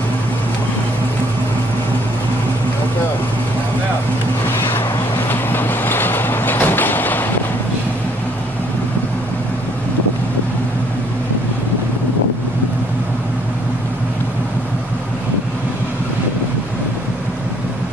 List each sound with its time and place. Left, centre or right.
5.3 s vehicle: left